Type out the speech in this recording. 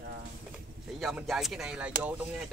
Thì giờ mình dời cái này là vô trong ngay.